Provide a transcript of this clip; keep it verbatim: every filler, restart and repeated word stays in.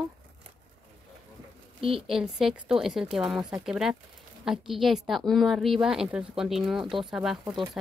Y el sexto es el que vamos a quebrar. Aquí ya está uno arriba, entonces continúo dos abajo, dos.